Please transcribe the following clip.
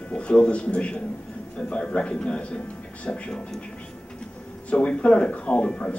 Fulfill this mission than by recognizing exceptional teachers. So we put out a call to principals.